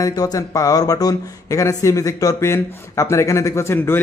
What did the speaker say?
দেখতে পাচ্ছেন power button, এখানে সিম ইজেক্টর পিন, আপনার এখানে দেখতে পাচ্ছেন ডুয়েল।